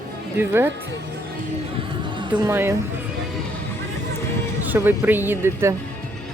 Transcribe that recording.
Бювет. Думаю, що ви приїдете.